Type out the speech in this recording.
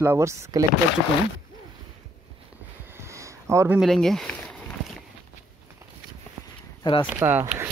Flowers collect कर चुके हैं और भी मिलेंगे। रास्ता।